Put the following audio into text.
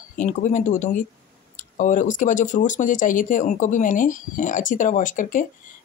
इनको भी मैं धो दूँगी। और उसके बाद जो फ्रूट्स मुझे चाहिए थे उनको भी मैंने अच्छी तरह वॉश करके।